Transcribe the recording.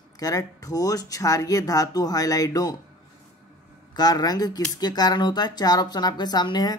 कह रहा है ठोस क्षारीय धातु हैलाइडों का रंग किसके कारण होता है? चार ऑप्शन आपके सामने है।